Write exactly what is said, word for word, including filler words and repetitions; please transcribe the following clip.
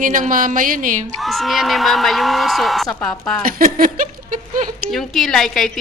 Ng mama yan eh. Pisngi yan ni mama, yung nguso sa papa. Yung kilay kay.